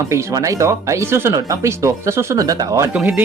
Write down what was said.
Ang phase 1 na ito ay isusunod ang phase 2 sa susunod na taon. At kung hindi